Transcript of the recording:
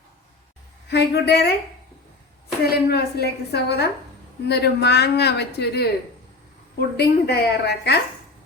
Hi കൂട്ടുകാരെ, സെലിൻ ബ്ലോസിലേക്ക് സ്വാഗതം. ഇന്നൊരു മാങ്ങ വെച്ചൊരു പുഡിംഗ് തയ്യാറാക്കാം.